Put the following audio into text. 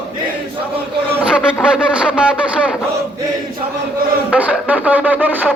শ্রমিক ভাইদের সমাবেশে, ব্যবসায়ী ভাইদের।